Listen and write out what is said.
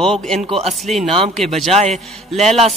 लोग इनको असली नाम के बजाय लैला।